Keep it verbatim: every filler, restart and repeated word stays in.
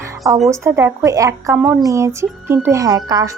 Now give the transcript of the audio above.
অবস্থা দেখো, এক কামড় নিয়েছি, কিন্তু হ্যাঁ কাশ।